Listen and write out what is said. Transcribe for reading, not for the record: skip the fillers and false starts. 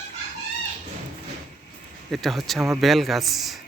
এটা হচ্ছে আমার বেল গাছ।